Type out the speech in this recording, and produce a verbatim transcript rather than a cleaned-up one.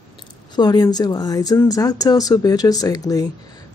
Florian Silbereisen sagte zu Beatrice Egli.